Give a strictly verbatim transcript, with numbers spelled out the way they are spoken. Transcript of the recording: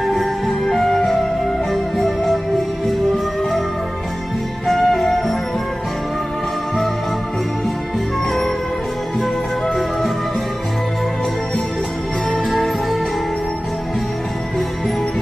(no speech)